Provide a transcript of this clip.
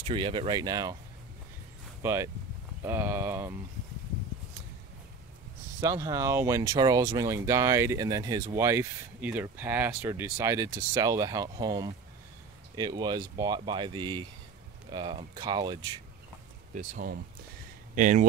History of it right now, but somehow when Charles Ringling died and then his wife either passed or decided to sell the home, it was bought by the college, this home. And